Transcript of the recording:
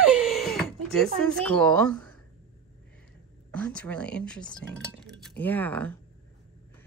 This is cool. That's really interesting. Yeah.